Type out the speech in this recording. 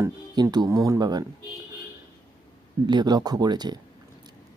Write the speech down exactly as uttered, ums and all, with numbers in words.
কিন্তু মোহনবাগান লক্ষ্য করেছে।